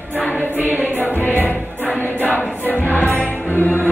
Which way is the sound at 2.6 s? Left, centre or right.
Left.